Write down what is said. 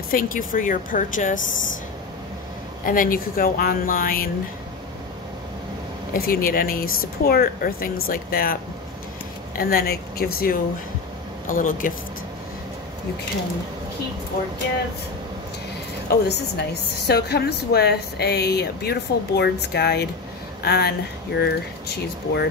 Thank you for your purchase. And then you could go online if you need any support or things like that. And then it gives you a little gift you can keep or give. Oh, this is nice. So it comes with a beautiful boards guide on your cheese board.